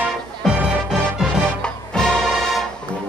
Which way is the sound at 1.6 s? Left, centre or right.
Centre.